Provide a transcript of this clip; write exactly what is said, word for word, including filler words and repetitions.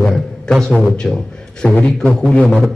Caso ocho. Federico Julio Martínez.